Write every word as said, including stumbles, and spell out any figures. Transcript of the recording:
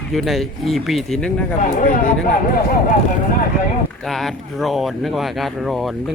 อยู่ใน อี พี ที่หนึ่งนะครับ อี พี ที่หนึ่งครับ อากาศร้อนนะครับอากาศร้อน.